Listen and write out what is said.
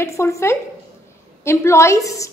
Fulfilled. Employees